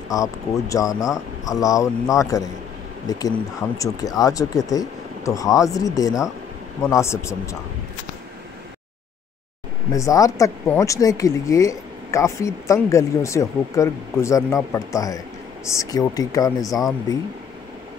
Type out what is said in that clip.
आपको जाना अलाउ ना करें, लेकिन हम चूँकि आ चुके थे तो हाज़िरी देना मुनासिब समझा। मज़ार तक पहुंचने के लिए काफ़ी तंग गलियों से होकर गुज़रना पड़ता है। सिक्योरिटी का निज़ाम भी।